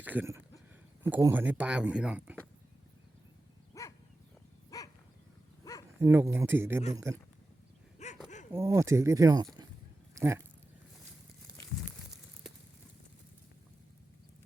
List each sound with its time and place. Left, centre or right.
0.0 s speech: centre
3.7 s dog: centre
6.0 s speech: centre
7.9 s dog: left
8.5 s speech: centre